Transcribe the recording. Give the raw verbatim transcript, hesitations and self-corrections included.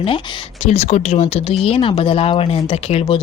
ತಿಳಿಸ್ಕೊಟ್ಟಿರುವಂಥದ್ದು. ಏನು ಬದಲಾವಣೆ ಅಂತ ಕೇಳ್ಬೋದು.